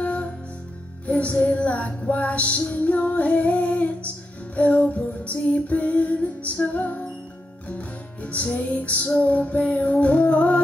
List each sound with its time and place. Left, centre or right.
0.0 s music: left